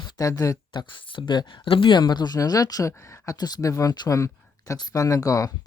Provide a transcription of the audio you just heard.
Wtedy tak sobie robiłem różne rzeczy, a tu sobie włączyłem tak zwanego.